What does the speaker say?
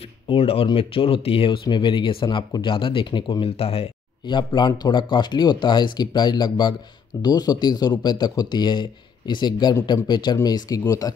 Old और mature होती है उसमें वेरिएशन आपको ज़्यादा देखने को मिलता है। यह प्लांट थोड़ा कॉस्टली होता है, इसकी प्राइस लगभग 200-300 रुपये तक होती है। इसे गर्म टेम्परेचर में इसकी ग्रोथ।